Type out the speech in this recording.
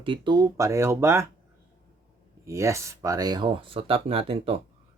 42, pareho ba? Yes, pareho. So, tap natin to.